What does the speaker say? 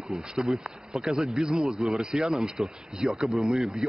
Чтобы показать безмозглым россиянам, что якобы мы бьем.